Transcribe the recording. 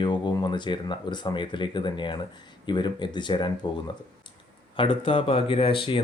യോഗവും വന്നു ചേരുന്ന ഒരു സമയത്തിലേക്ക് തന്നെയാണ് ഇവരും എത്തിച്ചേരാൻ പോകുന്നത്. അടുത്ത ഭാഗ്യരാശി.